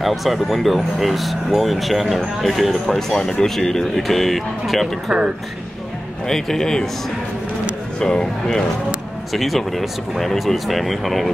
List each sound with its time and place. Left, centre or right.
0.0 s speech: centre
6.2 s speech: centre
8.0 s speech: centre
9.3 s speech: centre